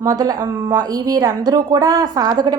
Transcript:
ఈ వీరందరూ కూడా సాధకుడి.